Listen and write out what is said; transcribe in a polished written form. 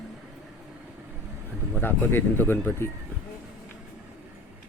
आणि तुम्हाला दाखवते त्यांचा गणपती.